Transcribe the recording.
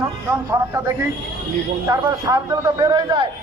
সনদটা দেখি, তারপরে সার্চ দিলে তো বের হয়ে যায়।